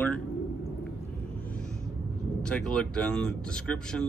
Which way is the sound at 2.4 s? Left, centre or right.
Centre.